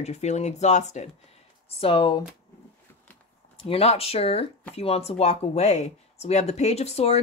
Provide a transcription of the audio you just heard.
You're feeling exhausted. So you're not sure if he wants to walk away. So we have the Page of Swords.